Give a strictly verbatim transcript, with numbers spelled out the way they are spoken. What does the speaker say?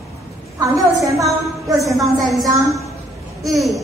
好，右前方，右前方再一张，一。